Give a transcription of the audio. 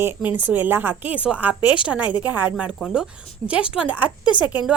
ಮೆಣಸು ಎಲ್ಲ ಹಾಕಿ, ಸೊ ಆ ಪೇಸ್ಟನ್ನು ಇದಕ್ಕೆ ಆ್ಯಡ್ ಮಾಡಿಕೊಂಡು ಜಸ್ಟ್ ಒಂದು 10 ಸೆಕೆಂಡು.